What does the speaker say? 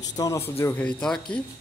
Então, nosso Del Rey tá aqui.